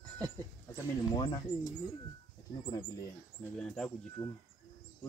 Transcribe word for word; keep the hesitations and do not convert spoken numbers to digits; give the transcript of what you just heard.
Sasa mimi nimuona, lakini kuna vile kuna vile nataka kujituma.